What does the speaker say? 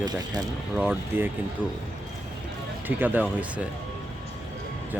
দেখেন রড দিয়ে কিন্তু ঠিকা দেওয়া হয়েছে।